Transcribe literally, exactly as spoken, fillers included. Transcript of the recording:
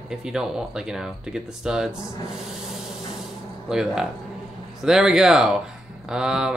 if you don't want, like, you know, to get the studs. Look at that. So there we go. Um,